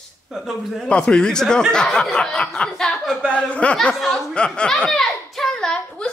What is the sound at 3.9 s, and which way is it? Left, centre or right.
A man's voice, centre.